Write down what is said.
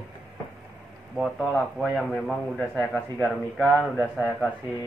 Botol aqua yang memang udah saya kasih garam ikan, udah saya kasih